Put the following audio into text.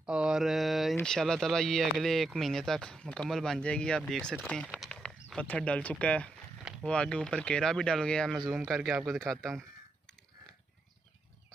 और इंशाअल्लाह ताला ये अगले एक महीने तक मुकम्मल बन जाएगी। आप देख सकते हैं पत्थर डल चुका है, वो आगे ऊपर केरा भी डल गया। मैं ज़ूम करके आपको दिखाता हूँ।